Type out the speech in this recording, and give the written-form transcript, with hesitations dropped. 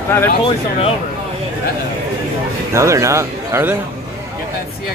Nah, they're pulling someone over. No, they're not. Are they?